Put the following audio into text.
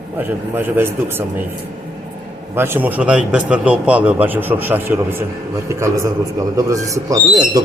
Майже весь дук самий. Бачимо, що навіть без твердого палива, бачимо, що в шахті робиться вертикальна загрузка, але добре засипати. Ну, як добре.